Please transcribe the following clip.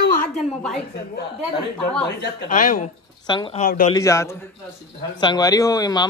आज जन मोबाइल दे दे। आए हो संग, हाँ, डॉली जात। संगवारी हो, ये मामा।